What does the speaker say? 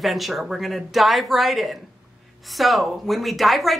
Adventure. We're gonna dive right in. So when we dive right